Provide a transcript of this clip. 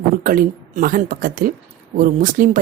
குருக்களின் மகன் பக்கத்தில் ஒரு முஸ்லிம்.